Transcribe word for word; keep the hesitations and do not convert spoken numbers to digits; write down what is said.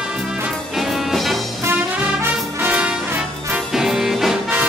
(no speech)